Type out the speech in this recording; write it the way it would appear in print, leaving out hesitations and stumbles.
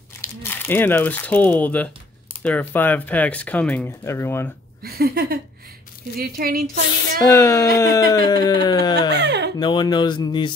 And I was told there are 5 packs coming, everyone. Because you're turning 29. No one knows needs.